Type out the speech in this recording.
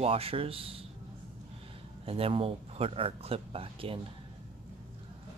Washers, and then we'll put our clip back in.